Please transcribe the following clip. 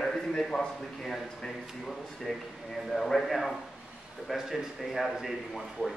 Everything they possibly can to make sea level stick, and right now, the best chance they have is AB 140.